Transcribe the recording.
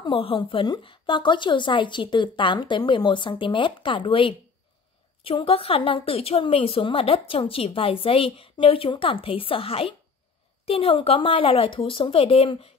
Màu hồng phấn và có chiều dài chỉ từ 8 tới 11 cm cả đuôi. Chúng có khả năng tự chôn mình xuống mặt đất trong chỉ vài giây nếu chúng cảm thấy sợ hãi. Tiên hồng có mai là loài thú sống về đêm.